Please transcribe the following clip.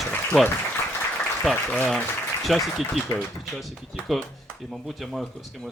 Клас. Так, часики тікають, часики тікають, і, мабуть, я маю з кимось.